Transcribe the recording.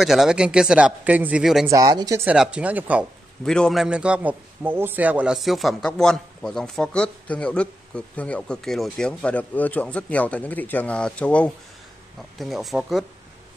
Quay trở lại với kênh Kia Xe Đạp, kênh review đánh giá những chiếc xe đạp chính hãng nhập khẩu. Video hôm nay lên các bác một mẫu xe gọi là siêu phẩm carbon của dòng Focus, thương hiệu Đức, thương hiệu cực kỳ nổi tiếng và được ưa chuộng rất nhiều tại những cái thị trường châu Âu. Đó, thương hiệu Focus.